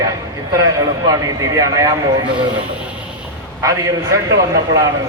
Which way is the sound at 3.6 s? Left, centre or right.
Right.